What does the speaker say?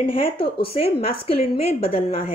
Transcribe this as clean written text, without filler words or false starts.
है तो उसे मैस्कुलिन में बदलना है।